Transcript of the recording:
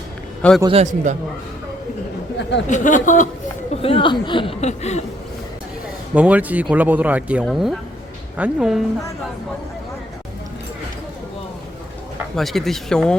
할머니 고생하셨습니다. 뭐 먹을지 골라보도록 할게요. 안녕. 맛있게 드십시오.